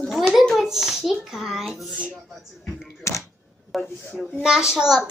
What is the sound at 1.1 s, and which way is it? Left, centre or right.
Speech, centre.